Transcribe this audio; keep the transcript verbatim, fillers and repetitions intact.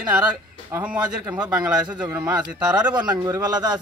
আর অহম মুহাজির ক্যাম্প বাংলাদেশের জমিন মা আছে তারারে বর্ণন করি পাল্লা।